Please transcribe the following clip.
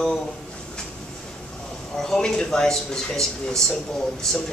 Our homing device was basically a simple